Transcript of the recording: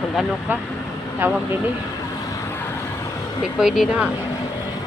Mag ano ka, tawag din eh. Hindi pwede na.